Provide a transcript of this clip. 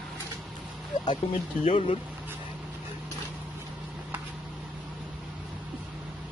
Aku media, lur.